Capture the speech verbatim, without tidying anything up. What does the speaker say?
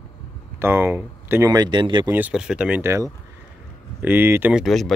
Então, tenho uma idêntica, eu conheço perfeitamente ela. E temos duas.